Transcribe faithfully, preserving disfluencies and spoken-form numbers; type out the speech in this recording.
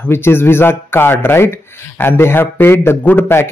Which is Visa card, right? And they have paid the good package.